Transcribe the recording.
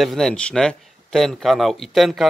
Zewnętrzne, ten kanał i ten kanał.